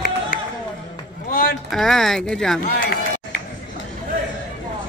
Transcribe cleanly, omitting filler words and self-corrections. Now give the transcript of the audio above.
One. All right, good job.